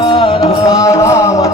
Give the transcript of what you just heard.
Tukaram.